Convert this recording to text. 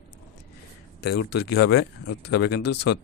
তাই উত্তর কী হবে? উত্তর হবে কিন্তু 36।